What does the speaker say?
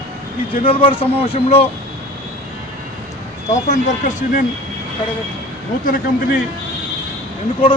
ఈ general body సమావేశంలో staff and workers union నూతన కమిటీని ఎన్నుకోవడం.